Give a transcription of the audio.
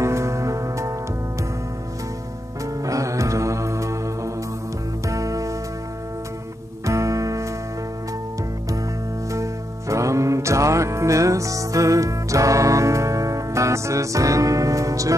At all. From darkness the dawn passes into.